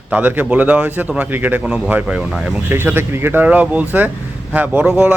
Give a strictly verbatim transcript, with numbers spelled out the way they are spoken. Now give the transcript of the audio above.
তাদেরকে বলে দেওয়া হয়েছে তোমরা ক্রিকেটে কোনো ভয় পাইও না। এবং সেই সাথে ক্রিকেটাররাও বলছে হ্যাঁ, বড় গলা।